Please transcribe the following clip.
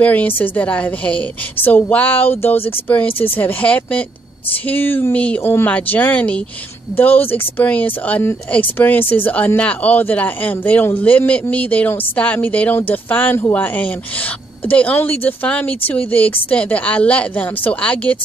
Experiences that I have had. So while those experiences have happened to me on my journey, those experiences are not all that I am. They don't limit me. They don't stop me. They don't define who I am. They only define me to the extent that I let them. So I get